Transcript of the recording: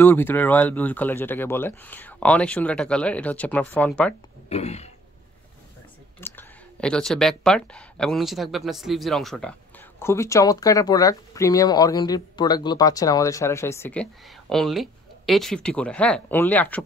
ব্লুর ভিতরে royal blue colour যেটাকে বলে, অনেক সুন্দর একটা কালার। এটা হচ্ছে আপনার ফ্রন্ট পার্ট, এটা হচ্ছে ব্যাক পার্ট এবং নিচে থাকবে আপনার স্লিভসের অংশটা। খুবই চমৎকার একটা প্রোডাক্ট, প্রিমিয়াম অর্গেন্ডির প্রোডাক্টগুলো পাচ্ছেন আমাদের সারা সাইজ থেকে অনলি 850 করে। হ্যাঁ, অনলি 850।